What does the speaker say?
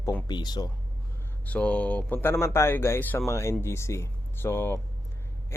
Piso. So, punta naman tayo, guys, sa mga NGC. So,